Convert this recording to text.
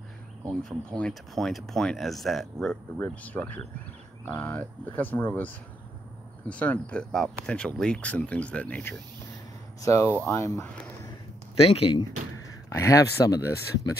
going from point to point to point as that rib structure. The customer was concerned about potential leaks and things of that nature. So I'm thinking I have some of this material.